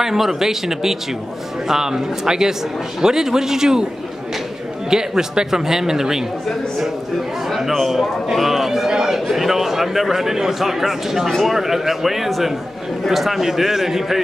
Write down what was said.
Motivation to beat you. I guess, what did you get respect from him in the ring? No. You know, I've never had anyone talk crap to me before at weigh-ins, and this time he did, and he paid.